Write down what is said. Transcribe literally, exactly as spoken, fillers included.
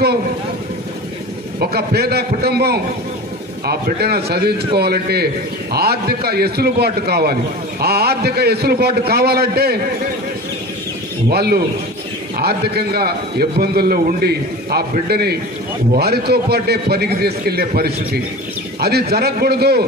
ఒక పేద కుటుంబం ఆ బిడ్డను చదివించుకోవాలంటే ఆర్థిక వెసులుబాటు కావాలి. ఆ ఆర్థిక వెసులుబాటు కావాలంటే వాళ్ళు ఆర్థికంగా ఇబ్బందుల్లో ఉండి ఆ బిడ్డని వారితో పాటే పనికి తీసుకెళ్లే పరిస్థితి. అది జరగకూడదు.